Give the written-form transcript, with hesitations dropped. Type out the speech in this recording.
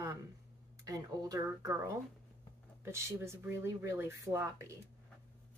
an older girl, but she was really, really floppy.